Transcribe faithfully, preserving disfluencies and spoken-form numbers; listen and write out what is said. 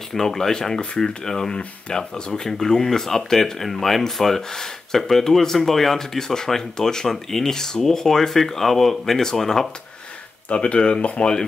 Genau gleich angefühlt. Ähm, ja, also wirklich ein gelungenes Update in meinem Fall. Ich sag, bei der Dual-SIM-Variante, die ist wahrscheinlich in Deutschland eh nicht so häufig, aber wenn ihr so eine habt, da bitte nochmal.